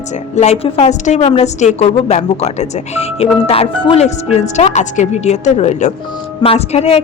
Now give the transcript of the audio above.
লাইফে first time আমরা stay করব ব্যাম্বু কটেজে এবং তার ফুল এক্সপিরিয়েন্সটা আজকের ভিডিওতে রইল। মাঝখানে।